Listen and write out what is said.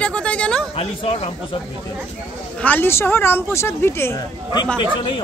এটা কোথায় জানো? হালিশহর রামপ্রসাদ ভিটে। হালিশহর রামপ্রসাদ ভিটে। ঠিক পেছনেই।